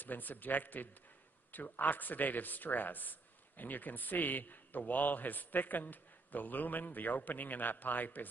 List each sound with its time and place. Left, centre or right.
0.0 s speech: left